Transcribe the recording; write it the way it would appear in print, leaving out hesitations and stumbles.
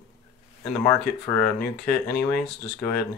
In the market for a new kit anyways, just go ahead and